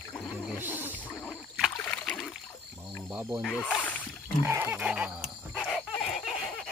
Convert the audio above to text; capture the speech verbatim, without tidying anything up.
Itu guys. Maung babon guys. Wah.